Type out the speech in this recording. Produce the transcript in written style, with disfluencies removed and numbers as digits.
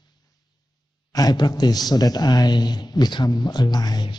I practice so that I become alive.